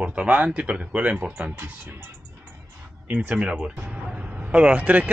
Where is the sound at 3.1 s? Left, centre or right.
Right.